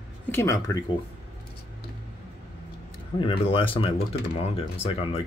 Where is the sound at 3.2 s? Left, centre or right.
Left.